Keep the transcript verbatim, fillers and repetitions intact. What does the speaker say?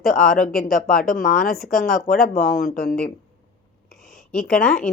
ఆరోగ్యంతో పాటు మానసికంగా కూడా బాగుంటుంది. ఇక్కడ.